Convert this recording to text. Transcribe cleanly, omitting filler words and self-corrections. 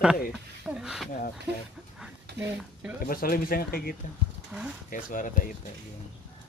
Ngakak. Coba Soleh bisa nggak kayak gitu? Kayak suara Teh Ita gimana?